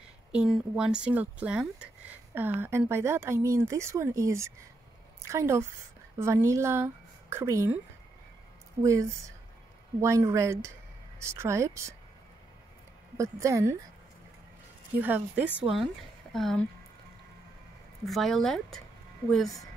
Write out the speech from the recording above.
in one single plant. And by that I mean this one is kind of vanilla cream with wine red stripes, but then you have this one, violet with